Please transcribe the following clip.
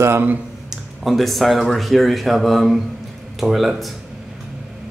On this side over here you have a toilet.